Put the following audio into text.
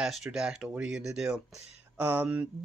Astrodactyl, what are you gonna do?